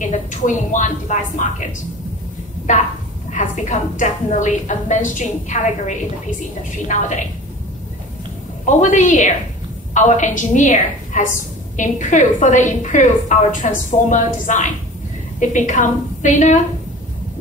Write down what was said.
In the two-in-one device market. That has become definitely a mainstream category in the PC industry nowadays. Over the year, our engineer has further improved our transformer design. It become thinner,